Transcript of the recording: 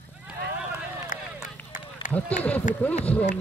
ହାଲକା କୌଣସି।